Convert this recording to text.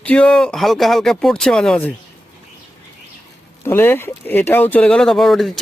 বৃষ্টিও হালকা হালকা পড়ছে মাঝে মাঝে। তাহলে এটাও চলে গেল। তারপর ওটি।